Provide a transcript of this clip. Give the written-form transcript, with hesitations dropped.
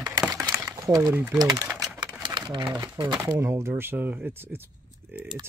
Quality build for a phone holder, so it's